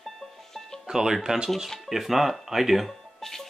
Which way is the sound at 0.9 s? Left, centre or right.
Right.